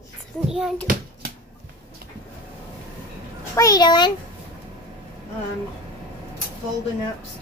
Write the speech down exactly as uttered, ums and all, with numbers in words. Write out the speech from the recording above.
What are you doing? Um, folding up.